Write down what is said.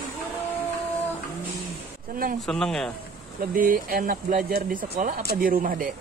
Guru. Seneng. Seneng ya? Lebih enak belajar di sekolah apa di rumah, Dek?